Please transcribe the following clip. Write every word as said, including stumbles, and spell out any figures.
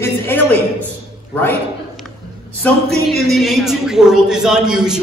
It's aliens, right? Something in the ancient world is unusual.